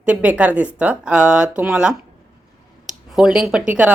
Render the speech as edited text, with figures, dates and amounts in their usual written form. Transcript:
ते बेकार दिसतं. तुम्हाला फोल्डिंग पट्टी करा.